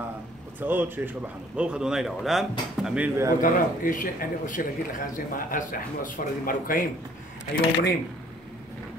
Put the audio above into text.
ההוצאות שיש לו בחנות. ברוך אדוני לעולם, אמן ואמן. כבוד הרב, אני רוצה להגיד לך, זה מה אז אנחנו הספרדים מרוקאים היו אומרים.